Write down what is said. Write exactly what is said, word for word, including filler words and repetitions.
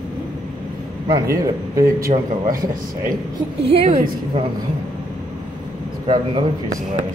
Man, he had a big chunk of lettuce, eh? Huge. Look, he's keeping on going. He's grabbed another piece of lettuce.